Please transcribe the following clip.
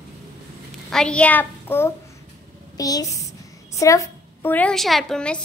और ये आपको पीस सिर्फ पूरे होशियारपुर में।